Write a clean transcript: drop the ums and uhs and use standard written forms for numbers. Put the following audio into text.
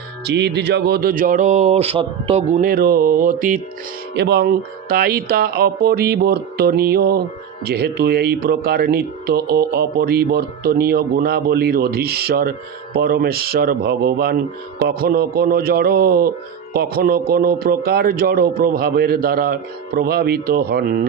চিৎ জগৎ জড় সত্ত্বগুণেরও অতীত এবং তাই তা অপরিবর্তনীয়। যেহেতু এই প্রকার নিত্য ও অপরিবর্তনীয় গুণাবলীর অধীশ্বর পরমেশ্বর ভগবান কখনো কোনো প্রকার জড় প্রভাবের দ্বারা প্রভাবিত হন।